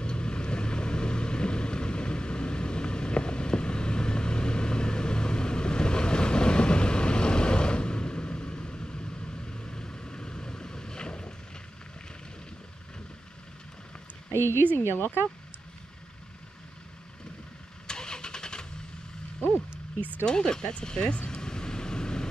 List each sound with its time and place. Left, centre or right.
0.0 s vehicle: left
9.5 s boat: left
14.3 s speech: left
15.0 s speech: left
17.8 s vehicle: centre
20.2 s speech: centre
21.3 s vehicle: centre